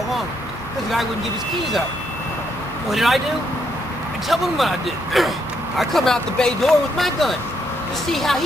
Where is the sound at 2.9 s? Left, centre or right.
Centre.